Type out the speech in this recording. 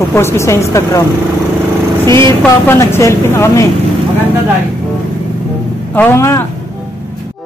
Post ko sa Instagram. Si Papa nag-selfie na kami. Maganda dahil. Oo nga.